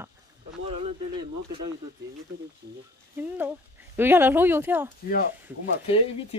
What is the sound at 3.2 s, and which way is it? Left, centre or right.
Speech, centre.